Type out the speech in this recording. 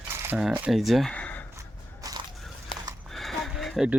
এই যে। একটু।